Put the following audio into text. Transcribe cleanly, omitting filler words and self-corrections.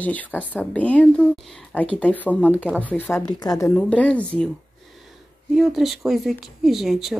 Gente ficar sabendo. Aqui tá informando que ela foi fabricada no Brasil. E outras coisas aqui, gente,